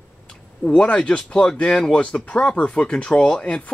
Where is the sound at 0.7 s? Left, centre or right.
Left.